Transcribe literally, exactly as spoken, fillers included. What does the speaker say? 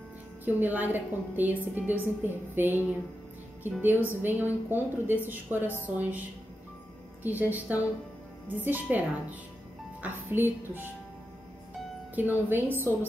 Que o milagre aconteça, que Deus intervenha, que Deus venha ao encontro desses corações que já estão desesperados, aflitos, que não veem solução.